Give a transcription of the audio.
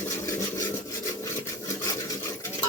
(no speech)